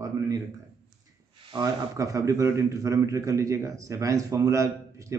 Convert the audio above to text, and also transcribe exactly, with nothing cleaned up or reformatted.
और मैंने नहीं रखा है। और आपका Fabry Perot interferometer कर लीजिएगा। सेबाइंस फार्मूला पिछले।